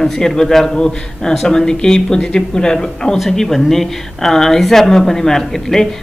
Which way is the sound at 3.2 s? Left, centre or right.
Centre.